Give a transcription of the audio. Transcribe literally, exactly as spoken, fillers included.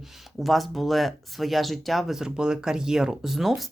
У вас було своє життя, ви зробили кар'єру. Знов.